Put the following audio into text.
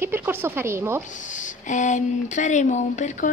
Che percorso faremo? Faremo un percorso.